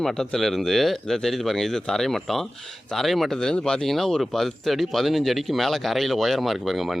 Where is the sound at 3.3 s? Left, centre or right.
Centre.